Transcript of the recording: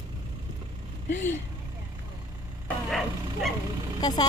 Kasama.